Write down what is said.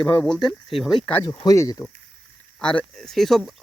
যেভাবে বলতেন সেইভাবেই কাজ হয়ে যেত। আর সেই সব।